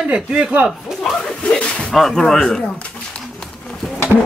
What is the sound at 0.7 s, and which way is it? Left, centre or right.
Chuckle, centre.